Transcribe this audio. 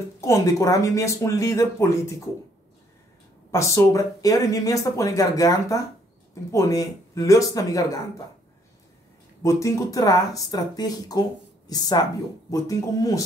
Kondekorá mi mes un lider polítiko. Pasobra e mi mes ta pone garganta, pone lus na mi garganta. Bo tin ku traha stratégiko i sabio. Bo tin ku mustra.